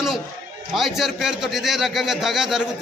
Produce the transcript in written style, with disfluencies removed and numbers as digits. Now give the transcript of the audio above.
Moisture పేరుతో ఇదే రకంగా దగా జరుగుతుంది.